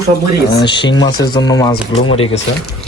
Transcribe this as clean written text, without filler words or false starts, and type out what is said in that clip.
শিং মাছের জন্য মাছগুলো মরে গেছে।